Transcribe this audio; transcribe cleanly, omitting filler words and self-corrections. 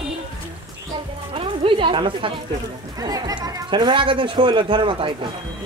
আমার থাকতে শনিবার আগের দিন শোল ধরে মাথা আইতো।